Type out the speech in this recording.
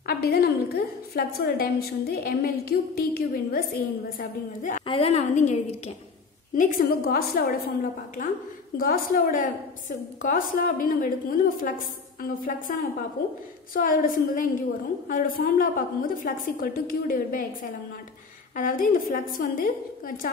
அப்படி தான் நம்மளுக்கு ஃப்ளக்ஸோட டைமென்ஷன் வந்து ML cube T cube inverse A inverse அப்படின்னு வருது. அதுதான் நான் வந்து இங்கே எழுதியிருக்கேன். நெக்ஸ்ட் நம்ம காஸ்லாவோட ஃபார்முலா பார்க்கலாம். காஸ்லா அப்படின்னு நம்ம எடுக்கும்போது நம்ம ஃப்ளக்ஸ் அங்கே ஃப்ளக்ஸாக நம்ம பார்ப்போம். ஸோ அதோட சிம்பிள் தான் இங்கேயும் வரும். அதோட ஃபார்முலா பார்க்கும்போது flux equal to Q divide by epsilon naught. அதாவது இந்த ஃப்ளக்ஸ் வந்து